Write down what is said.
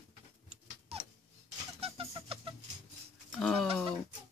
Oh.